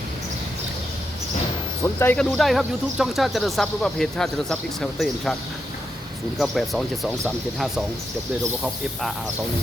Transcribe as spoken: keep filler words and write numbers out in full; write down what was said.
สนใจก็ดูได้ครับ YouTube ช่องชาติเจริญทรัพย์หรือว่าเพจชาติเจริญทรัพย์ Excavator and Truck ศูนย์ เก้า แปด สอง เจ็ด สอง สาม เจ็ด ห้า สอง จบด้วย Robocop F R R สอง หนึ่ง